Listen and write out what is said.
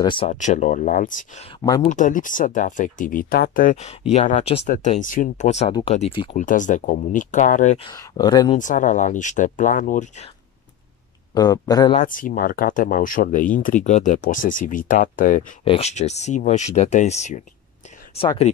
Adresa celorlalți, mai multă lipsă de afectivitate, iar aceste tensiuni pot să aducă dificultăți de comunicare, renunțarea la niște planuri, relații marcate mai ușor de intrigă, de posesivitate excesivă și de tensiuni.